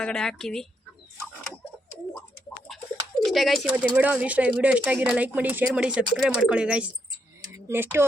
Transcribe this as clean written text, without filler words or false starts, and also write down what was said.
ಒಳಗಡೆ ಹಾಕಿವಿ. ಇಷ್ಟೇ ಗೈಸ್ ಇವತ್ತಿನ ವಿಡಿಯೋ. ವಿಡಿಯೋ ಇಷ್ಟ ಆಗಿರೋ ಲೈಕ್ ಮಾಡಿ, ಶೇರ್ ಮಾಡಿ, ಸಬ್ಸ್ಕ್ರೈಬ್ ಮಾಡ್ಕೊಳ್ಳಿ ಗೈಸ್. ನೆಕ್ಸ್ಟು.